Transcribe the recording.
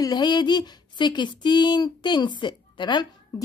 اللي هي دي 16 tenths، تمام.